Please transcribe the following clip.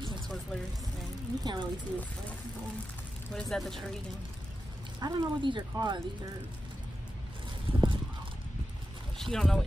Twizzlers. And you can't really see this. What is that that you're eating? I don't know what these are called. These are. She don't know.